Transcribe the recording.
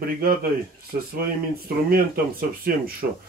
Бригадой, со своим инструментом, со всем, что.